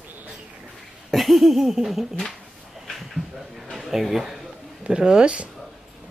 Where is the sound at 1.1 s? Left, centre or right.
Centre.